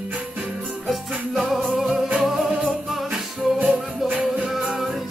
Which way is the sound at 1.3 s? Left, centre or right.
Centre.